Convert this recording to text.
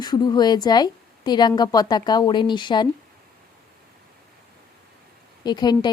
শুরু হয়ে যায়, তেরঙ্গা পতাকা ওড়ে নিশান। এখানটায়।